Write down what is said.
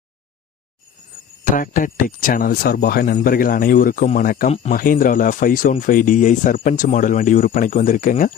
Tractor tech channel சார்பாக நண்பர்கள் அனைவருக்கும் வணக்கம். மஹேந்திராவில் 575 DI Sarpanch model வண்டி விற்பனைக்கு வந்திருக்குங்க.